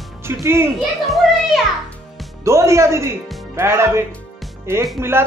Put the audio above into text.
Cheating. ये दो लिया। दो लिया दीदी, बैड हैबिट। एक मिला।